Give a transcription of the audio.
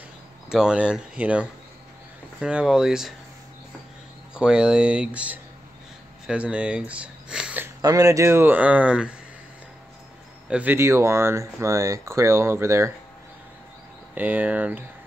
going in, you know. And I have all these quail eggs, pheasant eggs. I'm gonna do a video on my quail over there, and